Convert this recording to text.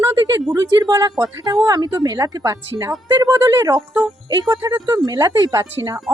অন্যদিকে গুরুজির বলা কথাটাও আমি তো মেলাতে পারছি না। রক্তের বদলে রক্ত, এই কথাটা তো মেলাতেই পারছি না।